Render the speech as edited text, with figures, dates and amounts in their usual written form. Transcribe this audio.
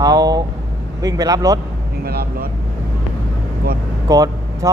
เอาวิ่งไปรับรถ วิ่งไปรับรถ กด กดช่